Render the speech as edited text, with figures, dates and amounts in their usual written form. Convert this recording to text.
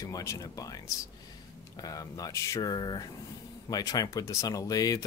Too much and it binds. I'm not sure. Might try and put this on a lathe.